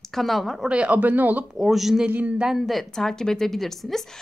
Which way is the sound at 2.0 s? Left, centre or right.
Right.